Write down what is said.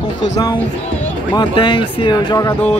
Confusão. Mantém-se o jogador.